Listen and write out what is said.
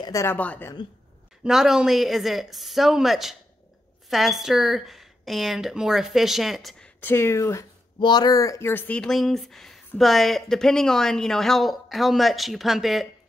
That I bought them. Not only is it so much faster and more efficient to water your seedlings, but depending on, you know, how much you pump it,